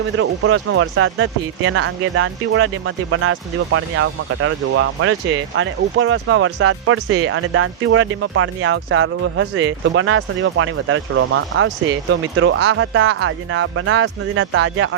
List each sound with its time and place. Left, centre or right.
0.2 s speech: right